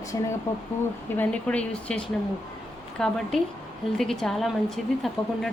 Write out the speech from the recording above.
శనగపప్పు ఇవన్నీ కూడా యూస్ చేసినాము కాబట్టి హెల్త్కి చాలా మంచిది. తప్పకుండా.